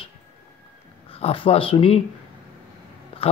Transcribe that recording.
अफवाह सुनी।